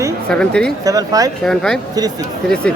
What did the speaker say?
73 75 75 36। 36।